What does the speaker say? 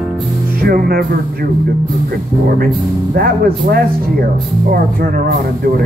She'll never do the cooking for me. That was last year. Or turn around and do it.